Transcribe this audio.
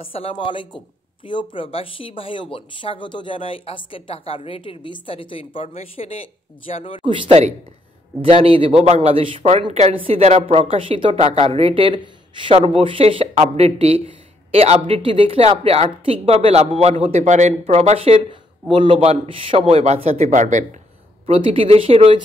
আসসালামু আলাইকুম প্রিয় প্রবাসী ভাই ও বোন, স্বাগত জানাই আজকের টাকার রেটের বিস্তারিত ইনফরমেশনে। জানুয়ারি 21 তারিখ জানিয়ে দেব বাংলাদেশ ফরেন কারেন্সি দ্বারা প্রকাশিত টাকার রেটের সর্বশেষ আপডেটটি। এই আপডেটটি দেখলে আপনি আর্থিকভাবে লাভবান হতে পারেন, প্রবাসের মূল্যবান সময় বাঁচাতে পারবেন। প্রতিটি দেশে রয়েছে।